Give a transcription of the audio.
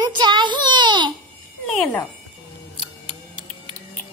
चाहिए। ले लो।